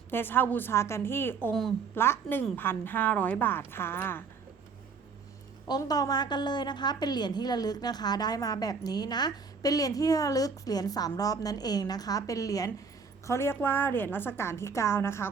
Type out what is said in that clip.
ได้เช่าบูชากันที่องค์ละ 1,500 บาทค่ะ องค์ต่อมากันเลยนะคะ เป็นเหรียญที่ระลึกนะคะ ได้มาแบบนี้นะ เป็นเหรียญที่ระลึกเหรียญ3รอบนั่นเองนะคะ เป็นเหรียญเขาเรียกว่าเหรียญรัชกาลที่ 9 นะคะ